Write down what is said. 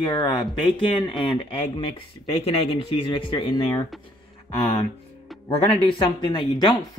Your bacon and egg mix, bacon, egg, and cheese mixture in there. We're gonna do something that you don't